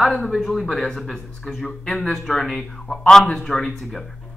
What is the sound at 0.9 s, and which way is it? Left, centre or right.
Speech, centre.